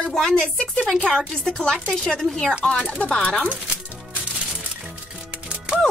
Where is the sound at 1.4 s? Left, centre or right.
Centre.